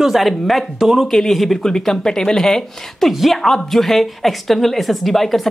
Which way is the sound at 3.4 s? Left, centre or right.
Centre.